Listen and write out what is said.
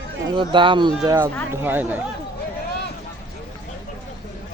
দাম যা হয় নাই।